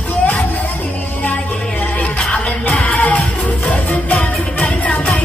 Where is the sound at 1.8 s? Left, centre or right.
Left.